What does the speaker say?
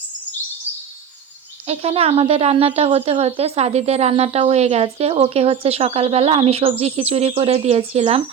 এখানে আমাদের রান্নাটা হতে হতে সাদিদের রান্নাটা হয়ে গেছে। ওকে হচ্ছে সকালবেলা আমি সবজি খিচুড়ি করে দিয়েছিলাম।